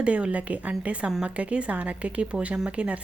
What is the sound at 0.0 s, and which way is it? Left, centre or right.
A woman's voice, right.